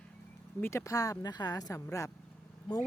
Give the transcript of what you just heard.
มิตรภาพนะคะสำหรับเมื่อ